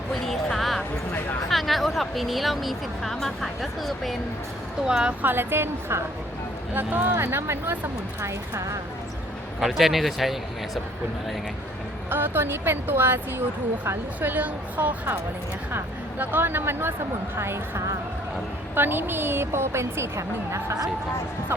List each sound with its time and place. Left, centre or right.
0.1 s a sound: centre
1.5 s speech: centre
4.9 s a woman's voice: centre
5.2 s a woman's voice: right
6.7 s a woman's voice: right
8.2 s speech: right
9.6 s speech: centre
12.1 s a woman's voice: right
14.2 s a woman's voice: right
17.3 s a woman's voice: right
18.7 s a woman's voice: right